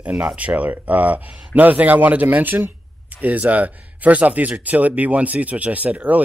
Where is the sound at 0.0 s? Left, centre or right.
Right.